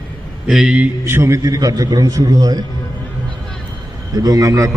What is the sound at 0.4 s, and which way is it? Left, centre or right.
Speech, centre.